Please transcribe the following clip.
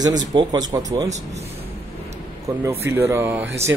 Anos e pouco, quase 4 anos. Quando meu filho era recém.